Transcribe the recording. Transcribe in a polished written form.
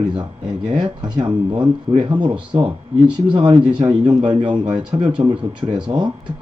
권리자에게 다시 한번 의뢰함으로써 이 심사관이 제시한 인용 발명과의 차별점을 도출해서.